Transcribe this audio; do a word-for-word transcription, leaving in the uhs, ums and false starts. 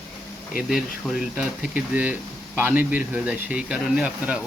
এদের শরীরটা থেকে যে পানি বের হয়ে যায়, সেই কারণে আপনারা।